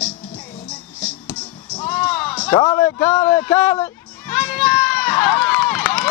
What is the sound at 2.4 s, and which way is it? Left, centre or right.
Speech, centre.